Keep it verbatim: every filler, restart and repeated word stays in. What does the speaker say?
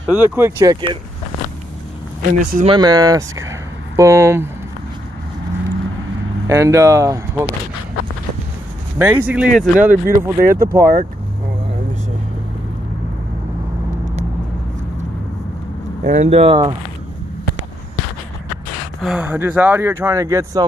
This is a quick check-in. And this is my mask. Boom. And, uh, hold on. Basically, it's another beautiful day at the park. Hold on, let me see. And, uh, just out here trying to get some.